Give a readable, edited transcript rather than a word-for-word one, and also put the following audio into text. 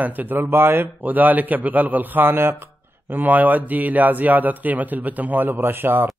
Drill pipe، وذلك بغلق الخانق، مما يؤدي إلى زيادة قيمة ال bottom hole pressure.